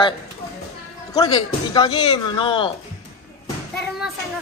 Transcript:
はい。これでイカゲームのだるまさんが。